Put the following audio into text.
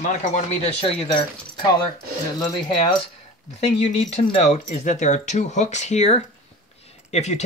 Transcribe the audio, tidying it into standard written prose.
Monica wanted me to show you the collar that Lily has. The thing you need to note is that there are two hooks here. If you